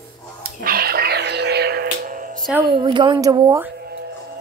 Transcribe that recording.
Okay. So, are we going to war?